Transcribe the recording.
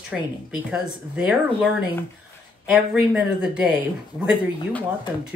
Training, because they're learning every minute of the day, whether you want them to.